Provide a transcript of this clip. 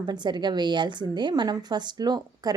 కంపల్సరిగా వేయాల్సిందే. మనం ఫస్ట్లో.